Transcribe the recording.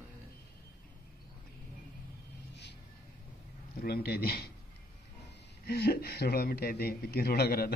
रोला मिटाई दे, रोला मिटाई दे, क्यों रोला करा था?